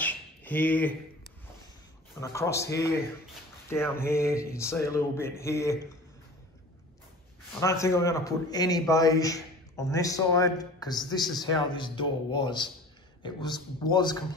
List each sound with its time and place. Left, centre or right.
0.0 s a sound: centre
2.1 s a man's voice: centre
3.6 s a man's voice: centre
7.6 s a man's voice: centre